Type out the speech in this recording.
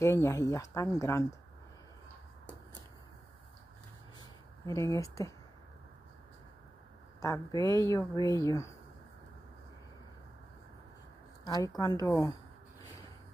Pequeñas y ya están grandes. Miren este. Está bello, bello. Ahí cuando